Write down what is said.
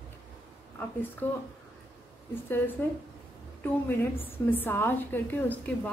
आप इसको इस तरह से 2 मिनट्स मसाज करके उसके बाद।